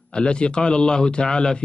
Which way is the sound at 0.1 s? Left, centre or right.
Left.